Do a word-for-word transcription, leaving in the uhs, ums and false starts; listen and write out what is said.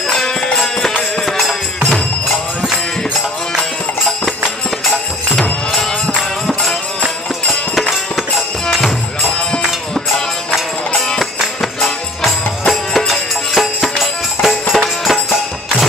Hare Rama, Rama Rama.